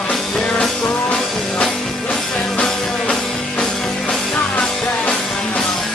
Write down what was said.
Miracle Hill. He said, well, maybe not that now.